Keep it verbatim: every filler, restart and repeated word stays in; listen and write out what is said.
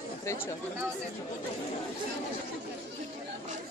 Prečo?